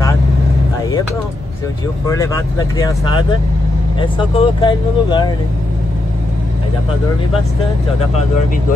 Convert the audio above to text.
Aí é bom. Se um dia eu for levar toda a criançada, é só colocar ele no lugar, né? Aí dá pra dormir bastante, ó. Dá pra dormir dois.